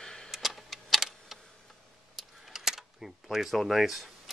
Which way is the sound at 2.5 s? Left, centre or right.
Centre.